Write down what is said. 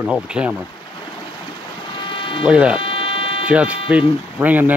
And hold the camera. Look at that. See how it's feeding, bringing